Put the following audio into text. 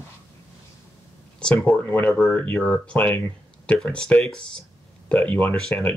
It's important whenever you're playing different stakes that you understand that